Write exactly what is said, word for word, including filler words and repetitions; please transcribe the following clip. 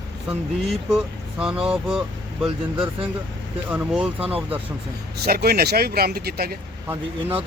Sandeep son of Baljinder Singh تے انمول son of Darshan Singh. سر، کوئی نشہ وی برآمد کیتا گیا؟ ہاں جی، ایہناں۔